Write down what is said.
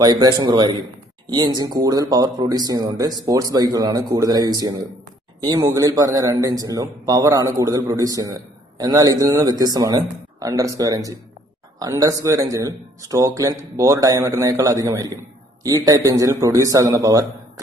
Vibration കുറവായിരിക്കും. ഈ engine കൂടുതൽ പവർ പ്രൊഡ്യൂസ് ചെയ്യുന്നതുകൊണ്ട് സ്പോർട്സ് ബൈക്കുകളാണ് കൂടുതലായി യൂസ് ചെയ്യുന്നത്. ഈ മുകളിൽ പറഞ്ഞ രണ്ട് എഞ്ചിനിലും പവർ ആണ് കൂടുതൽ പ്രൊഡ്യൂസ് ചെയ്യുന്നത്. എന്നാൽ ഇതിൽ നിന്ന് വ്യത്യസ്തമാണ് under square engine. Under square എഞ്ചിനിൽ stroke length bore ഡയമീറ്ററിനേക്കാൾ അധികമായിരിക്കും. ഈ ടൈപ്പ് എഞ്ചിനിൽ പ്രൊഡ്യൂസ് ആകുന്ന പവർ